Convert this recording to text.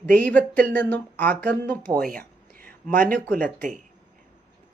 ദൈവത്തിൽ നിന്നും അകന്നു പോയ മനുകുലത്തെ.